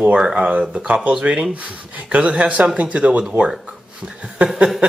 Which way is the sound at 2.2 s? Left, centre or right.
Right.